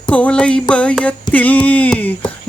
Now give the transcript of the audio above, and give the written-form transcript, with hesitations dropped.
கொலை பயத்தில்.